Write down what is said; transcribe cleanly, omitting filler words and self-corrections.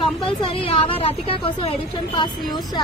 Compulsory Yawar Rathika కోసం edition pass use.